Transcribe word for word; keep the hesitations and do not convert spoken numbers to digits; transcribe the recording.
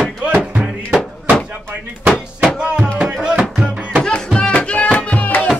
والحرير شبني في شباي. شيخنا جامد.